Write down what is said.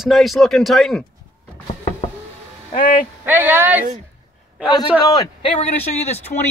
Nice looking Titan. Hey. Hey guys. How's it going? Hey, we're going to show you this 20.